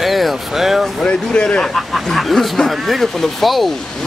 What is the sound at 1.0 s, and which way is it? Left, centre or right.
Speech, centre.